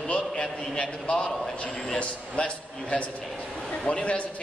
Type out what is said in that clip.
Look at the neck of the bottle as you do this, lest you hesitate. One who hesitates.